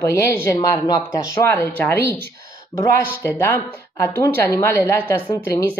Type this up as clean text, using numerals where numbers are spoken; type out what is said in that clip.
Păienjeni mari noaptea, șoareci, arici, broaște, da? Atunci animalele astea sunt trimise.